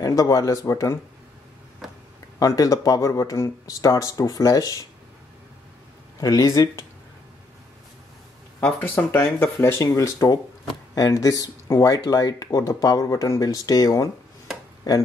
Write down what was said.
and the wireless button until the power button starts to flash. Release it. After some time the flashing will stop and this white light or the power button will stay on, and